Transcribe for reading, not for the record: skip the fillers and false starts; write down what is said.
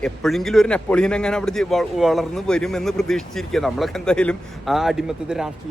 എപ്പോഴെങ്കിലും ഒരു നെപ്പോളിയൻ അങ്ങനെ അവിടെ വളർന്നു വരുമെന്ന് പ്രതീക്ഷിച്ചിരിക്കുക. നമ്മളൊക്കെ എന്തായാലും ആ അടിമത്തത്തെ രാഷ്ട്രീയ